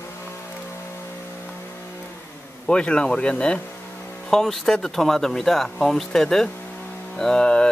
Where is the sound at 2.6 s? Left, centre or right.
Centre.